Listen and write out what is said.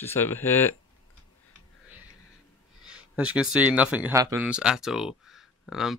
Just over here. As you can see, nothing happens at all. And I'm